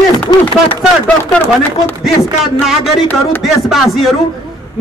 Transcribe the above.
देशको सच्चा डाक्टर भनेको देशका नागरिकहरू, देशवासीहरू।